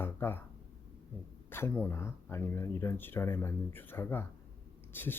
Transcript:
탈모나 아니면 이런 질환에 맞는 주사가